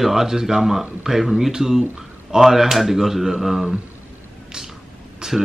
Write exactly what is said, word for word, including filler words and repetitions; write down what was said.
Yo, I just got my pay from YouTube. All that I had to go to the um to the.